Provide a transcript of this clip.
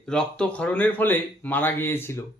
রক্তক্ষরণের ফলে মারা গিয়েছিল।